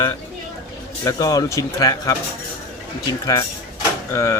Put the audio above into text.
แล้วก็ลูกชิ้นแคระครับ ลูกชิ้นแคระ